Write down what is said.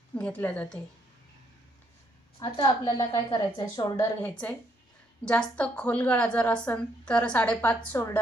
घेतल्या जाते. आता आपल्याला काय करायचं आहे, शोल्डर घ्यायचं आहे. जास्त खोल गळा जर असेल तर 5.5 शोल्डर.